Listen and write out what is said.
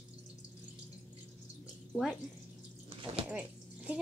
What? Okay, wait. I think.